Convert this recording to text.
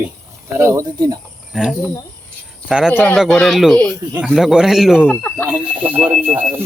তারা অতিথি না। হ্যাঁ, তারা তো আমরা ঘরের লোক, আমরা ঘরের লোক। আমি তো ঘরের লোক।